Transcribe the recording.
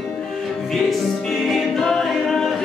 Весть передай.